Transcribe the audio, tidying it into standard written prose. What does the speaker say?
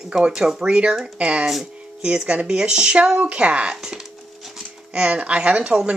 Go to a breeder, and he is going to be a show cat. And I haven't told him.